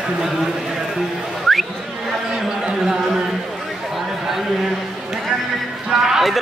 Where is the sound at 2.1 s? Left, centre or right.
Centre.